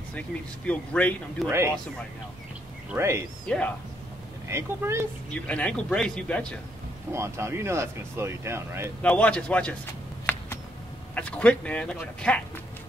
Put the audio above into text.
It's making me just feel great. I'm doing awesome right now. Brace? Yeah. An ankle brace? An ankle brace, you betcha. Come on, Tom. You know that's going to slow you down, right? Now watch this, watch this. That's quick, man. Like a cat.